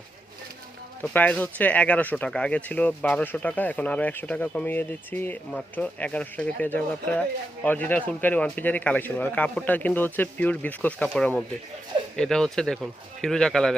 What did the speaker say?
তো প্রাইস হচ্ছে 1100 টাকা, আগে ছিল 1200 টাকা, এখন আরও 100 টাকা কমিয়ে দিচ্ছি, মাত্র 1100 টাকা পেয়ে যাবেন আপনারা অরিজিনাল ফুলকারি ওয়ান পিসেরই কালেকশন। আর কাপড়টা কিন্তু হচ্ছে পিওর ভিসকস কাপড়ের মধ্যে। এটা হচ্ছে দেখুন ফিরোজা কালারের।